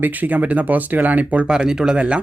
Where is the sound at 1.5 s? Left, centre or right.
Centre.